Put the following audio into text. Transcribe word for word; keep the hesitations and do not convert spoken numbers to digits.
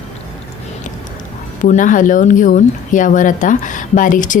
पुन्हा हलवून घेऊन यावर आता बारीक.